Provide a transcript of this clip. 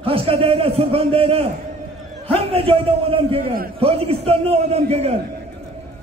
Qashqadaryo, Surxondaryo, hamma joydan odam kelgan. Tojikistondan odam kelgan.